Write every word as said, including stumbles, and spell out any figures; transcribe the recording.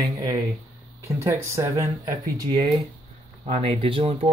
A Kintex seven F P G A on a Digilent board.